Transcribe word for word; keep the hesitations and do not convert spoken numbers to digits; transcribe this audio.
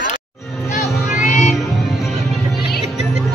Go, Lauren!